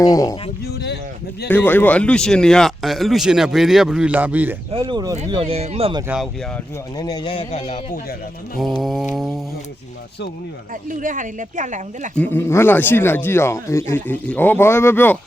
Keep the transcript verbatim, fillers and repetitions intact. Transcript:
မပြူတဲ့မပြတ် အေးပေါ့အေးပေါ့အလှူရှင်တွေကအလှူရှင်တွေဘယ်တွေကဘယ်လိုလာပေးတယ် အဲ့လိုတော့ပြီးတော့လည်းအမှတ်မထားဘူးဗျာပြီးတော့အနေနဲ့ရရကလာပို့ကြတာဆို ဩ တို့စီမှာစုံနေပါလား လှူတဲ့ဟာတွေလည်းပြလိုက်အောင်တလား ဟုတ်လားရှိလားကြည့်အောင်အေးအေးအေးအေးဩဘာပဲပြော။